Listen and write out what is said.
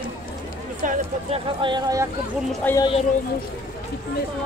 Bir tane patriarkal ayağına ayakkabı vurmuş, ayağı yara olmuş. Gitmesi.